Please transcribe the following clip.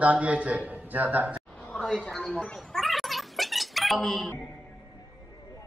দান দিয়েছে। আমি।